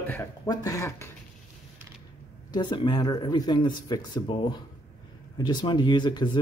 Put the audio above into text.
What the heck? What the heck? Doesn't matter. Everything is fixable. I just wanted to use it because